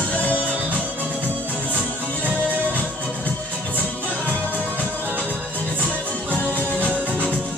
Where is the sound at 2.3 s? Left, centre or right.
Right.